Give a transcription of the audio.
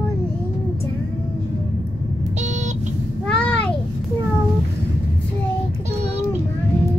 Falling down. Right. Snowflake.